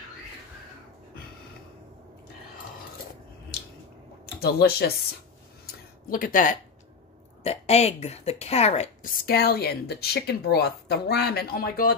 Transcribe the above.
Delicious. Look at that. The egg, the carrot, the scallion, the chicken broth, the ramen. Oh my God.